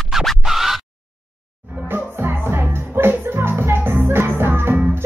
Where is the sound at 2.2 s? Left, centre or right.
Right.